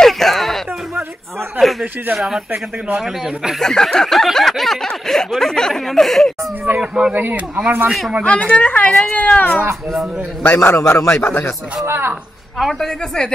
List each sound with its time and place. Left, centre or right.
0.0 s music: centre
1.6 s a sound: centre
2.1 s speech: centre
3.5 s a sound: centre
6.8 s speech: centre
7.2 s speech: right
8.2 s a woman's voice: left
10.4 s a man's voice: left
11.1 s speech: left
11.8 s speech: right
12.7 s a sound: centre